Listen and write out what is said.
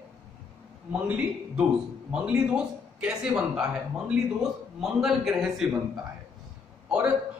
मंगली दोष। मंगली दोष कैसे बनता है? मंगली दोष मंगल ग्रह से बनता है। और